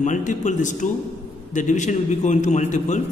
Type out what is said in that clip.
Multiple this 2, the division will be going to multiple.